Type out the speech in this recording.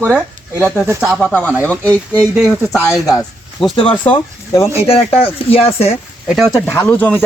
করে এগুলাতে হচ্ছে চা পাতা বানায় এবং এইটাই হচ্ছে চায়ের গাছ, বুঝতে পারছো? এবং এটার একটা ইয়ে আছে, এটা হচ্ছে ঢালু জমিতে।